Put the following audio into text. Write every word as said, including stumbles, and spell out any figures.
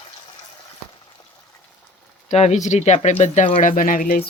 તો આવી જ રીતે આપણે બધા વડા બનાવી લઈશું.